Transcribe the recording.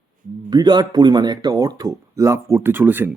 বিরাট পরিমাণে একটা অর্থ লাভ করতে চলেছেন।